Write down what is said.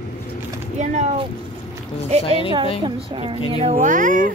You know, it Does it say is our anything? Can you concern, you know what? move?